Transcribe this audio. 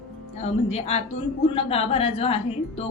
म्हणजे आतून पूर्ण गाभारा जो आहे तो.